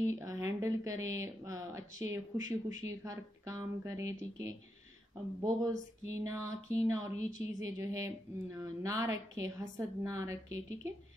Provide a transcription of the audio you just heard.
Handle करे, अच्छे खुशी खुशी हर काम करे, ठीक है। बुग़्ज़, कीना और ये चीज़ें जो है ना रखे, हसद ना रखे, ठीक है।